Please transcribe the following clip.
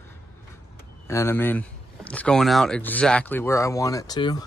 And I mean, it's going out exactly where I want it to.